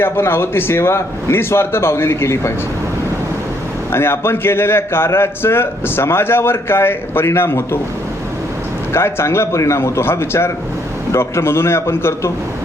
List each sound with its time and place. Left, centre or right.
0.0 s a man's voice: left
3.9 s a man's voice: left
8.9 s a man's voice: left